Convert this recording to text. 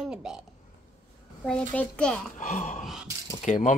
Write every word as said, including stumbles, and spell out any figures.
A bit. What a bit there. Okay, Mom.